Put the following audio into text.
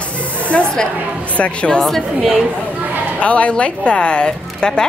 No slip. Sexual. No slip for me. Oh, I like that. That bag.